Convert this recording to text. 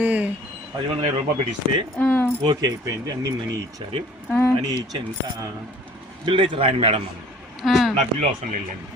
1020 రూపాయలు పెట్టిస్తే ఓకే అయిపోయింది. అన్ని మనీ ఇచ్చారు. మనీ ఇచ్చి ఎంత బిల్ అయితే రాయను మేడం అన్న. నా బిల్లు అవసరం లేదు.